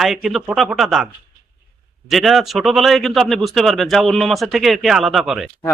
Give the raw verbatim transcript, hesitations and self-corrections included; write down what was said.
গায়ে কিন্তু ফোঁটা ফোঁটা দাগ, যেটা ছোটবেলায় কিন্তু আপনি বুঝতে পারবেন, যা অন্য মাছের থেকে একে আলাদা করে।